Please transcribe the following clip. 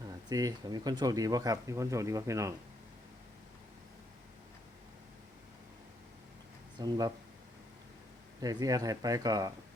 54ก็มีคนโชคดีบ่ครับ มีคนโชคดีบ่พี่น้อง สำหรับ เลขที่แอดให้ไปก็